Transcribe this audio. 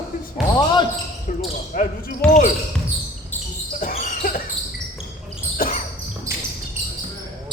아! 별로 가. 야, loose ball.